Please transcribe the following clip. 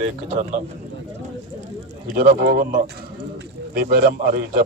ചെന്ന് ഹിജ്റ പോകുന്ന വിവരം അറിയിച്ച.